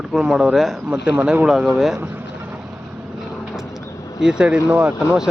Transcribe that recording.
ಮಾಡವ್ರೆ ಮತ್ತು ಮನೆಗಳಾಗವೆ. ಈ ಸೈಡ್ ಇನ್ನೂ ಕನ್ವರ್ಷನ್.